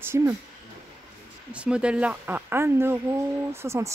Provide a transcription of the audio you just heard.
Ce modèle-là à 1,66 €.